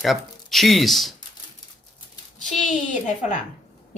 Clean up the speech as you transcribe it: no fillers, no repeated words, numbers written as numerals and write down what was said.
กับชีส ชีสให้ฝรั่ง